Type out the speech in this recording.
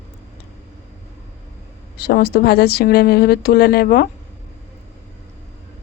সমস্ত ভাজা চিংড়ি আমি এভাবে তুলে নেব।